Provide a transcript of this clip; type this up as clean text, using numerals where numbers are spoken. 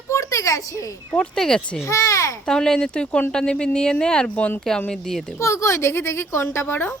পড়তে গেছে। পড়তে গেছে? হ্যাঁ। তাহলে এনে তুই কোনটা নিবি নিয়ে নে, আর বোনকে আমি দিয়ে দেবো। কই কই দেখি দেখি কোনটা বড়।